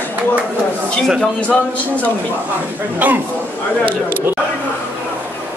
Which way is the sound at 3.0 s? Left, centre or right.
Right.